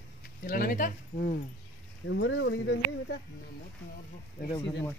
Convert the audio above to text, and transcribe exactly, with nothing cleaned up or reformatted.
দিলা না মিতা? হুম, মরে যাবো নাকি মিতা? এটা।